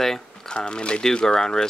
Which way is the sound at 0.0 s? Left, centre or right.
Centre.